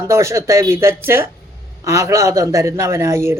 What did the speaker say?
സന്തോഷത്തെ വിതച്ച് ആഹ്ലാദം തരുന്നവനായി.